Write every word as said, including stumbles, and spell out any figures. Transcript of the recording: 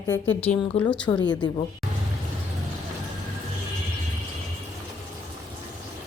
একে একে ডিমগুলো ছড়িয়ে দেব।